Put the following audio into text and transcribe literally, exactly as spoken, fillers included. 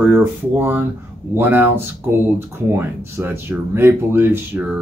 For your foreign one ounce gold coins, so that's your Maple Leafs, your